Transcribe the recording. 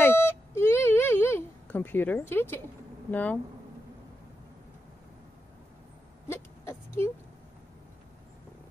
Computer? No. Look, that's cute.